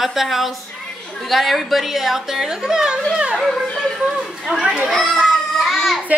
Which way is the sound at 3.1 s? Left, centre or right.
Centre.